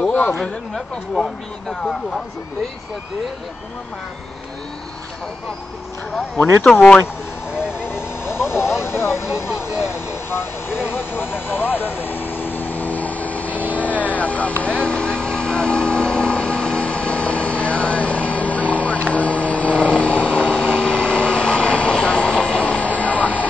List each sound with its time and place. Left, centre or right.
0.1 s speech: centre
0.4 s speech: centre
6.6 s speech: centre
7.9 s vehicle: left
8.5 s speech: centre
9.0 s speech: left
9.3 s speech: centre
10.3 s vehicle: left